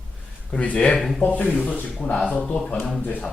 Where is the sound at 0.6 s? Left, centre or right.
Left.